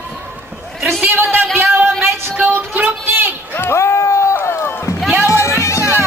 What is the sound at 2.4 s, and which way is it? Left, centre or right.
Speech, right.